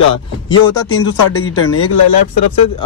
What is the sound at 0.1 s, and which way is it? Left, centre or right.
Speech, centre.